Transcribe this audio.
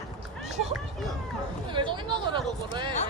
근데 왜 생각을 하고 그래?